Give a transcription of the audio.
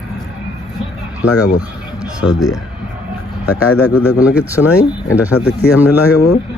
লাগাবো সৌদিয়া। তা কায়দা কুয়দা কোনো কিচ্ছু নাই, এটার সাথে কি আপনি লাগাবো?